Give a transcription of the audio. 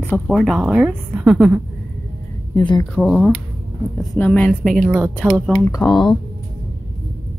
So $4. These are cool. The snowman's making a little telephone call.